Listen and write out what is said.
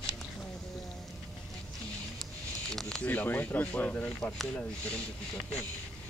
Sí, Inclusive la muestra puede tener parcelas de diferentes situaciones.